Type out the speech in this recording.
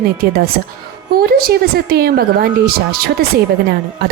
നിത്യദാസ. ഓരോ ജീവസത്തയും ഭഗവാന്റെ ശാശ്വത സേവകനാണ്.